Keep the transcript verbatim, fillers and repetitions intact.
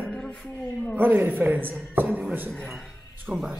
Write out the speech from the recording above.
Profumo. Guarda che differenza. Senti come sentiamo. Scompare.